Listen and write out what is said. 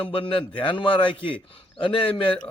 નંબરને ધ્યાનમાં રાખી અને મેં.